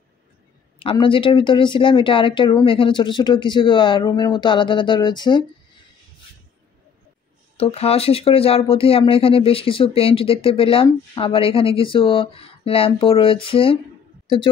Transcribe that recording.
আমরা যেটার ভিতরে ছিলাম এটা আরেকটা রুম, এখানে ছোট ছোট কিছু রুমের মতো আলাদা আলাদা রয়েছে। তো খাওয়া শেষ করে যাওয়ার পথেই আমরা এখানে বেশ কিছু পেন্ট দেখতে পেলাম, আবার এখানে কিছু ল্যাম্পও রয়েছে। তো।